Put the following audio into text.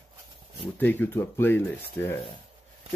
It will take you to a playlist, yeah.